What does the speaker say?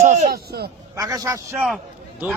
পাকা 700।